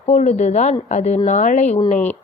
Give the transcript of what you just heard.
அப்பொழுதுதான் அது நாளை உன்னை.